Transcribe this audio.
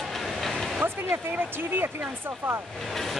What's been your favorite TV appearance so far?